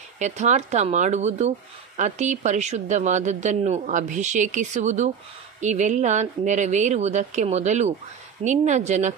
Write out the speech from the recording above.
ಯಥಾರ್ಥ ಮಾಡುವುದು, ಅತಿ ಪರಿಶುದ್ಧವಾದದ್ದನ್ನು ಅಭಿಷೇಕಿಸುವುದು, ಇವೆಲ್ಲ ನೆರವೇರುವುದಕ್ಕೆ ಮೊದಲು ನಿನ್ನ.